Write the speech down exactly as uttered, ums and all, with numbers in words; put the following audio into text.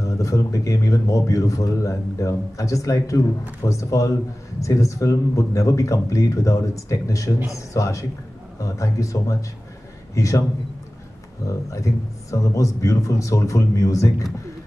Uh, the film became even more beautiful, and um, I just like to first of all say this film would never be complete without its technicians. So Ashik, uh, thank you so much. Hisham, uh, I think some of the most beautiful, soulful music.